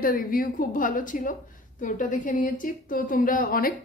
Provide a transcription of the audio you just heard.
এটা রিভিউ খুব ভালো ছিল, তো ওটা দেখে নিয়েছি। তো তোমরা অনেক।